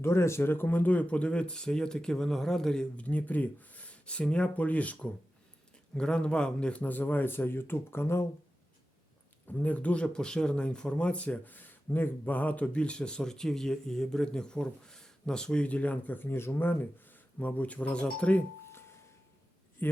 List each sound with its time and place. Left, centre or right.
0.0 s speech: left; by 2.8 s centre
3.0 s a man's voice: left
9.5 s speech: left
19.8 s a man's voice: left